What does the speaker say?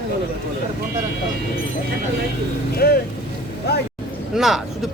না, শুধু।